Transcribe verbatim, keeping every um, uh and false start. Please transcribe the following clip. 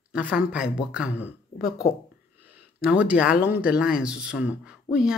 Na fa mpaebɔ ka ho, wobɛkɔ. Na wode along the line nso so no, wohia.